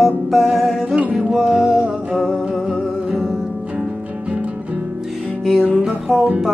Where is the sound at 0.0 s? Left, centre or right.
Centre.